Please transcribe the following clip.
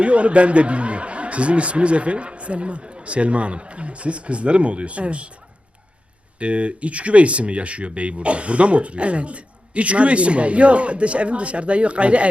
Onu ben de bilmiyorum. Sizin isminiz efendim? Selma. Selma Hanım. Siz kızları mı oluyorsunuz? Evet. İç güveysi mi yaşıyor bey burada? Burada mı oturuyorsunuz? Evet. İç güveysi mi oluyor? Yok, evim dışarıda yok, ayrı.